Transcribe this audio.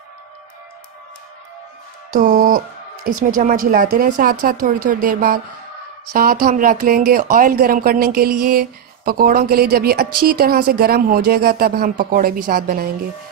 तो इसमें चम्मच हिलाते रहें साथ साथ थोड़ी थोड़ी देर बाद। साथ हम रख लेंगे ऑयल गरम करने के लिए पकौड़ों के लिए। जब ये अच्छी तरह से गर्म हो जाएगा तब हम पकौड़े भी साथ बनाएंगे।